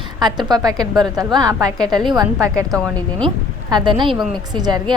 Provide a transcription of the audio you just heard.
10 ರೂಪಾಯಿ ಪ್ಯಾಕೆಟ್ ಬರುತ್ತಲ್ವ, ಆ ಪ್ಯಾಕೆಟಲ್ಲಿ ಒಂದು ಪ್ಯಾಕೆಟ್ ತೊಗೊಂಡಿದ್ದೀನಿ. ಅದನ್ನು ಇವಾಗ ಮಿಕ್ಸಿ ಜಾರ್ಗೆ.